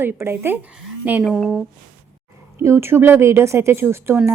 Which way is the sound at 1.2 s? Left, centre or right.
Centre.